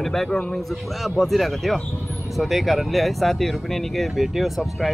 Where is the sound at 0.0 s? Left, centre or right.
Centre.